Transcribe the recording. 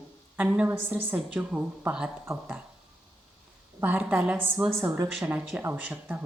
अन्नवस्त्र सज्ज होऊ पाहत होता. भारताला स्वसंरक्षणाची आवश्यकता.